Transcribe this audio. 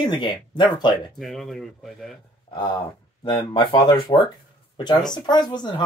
Seen the game, never played it. Yeah, I don't think we played that. Then My Father's Work, which I was surprised wasn't